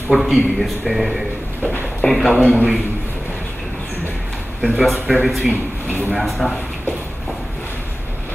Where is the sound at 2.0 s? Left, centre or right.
Centre.